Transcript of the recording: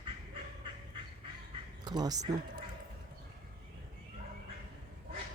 Класно.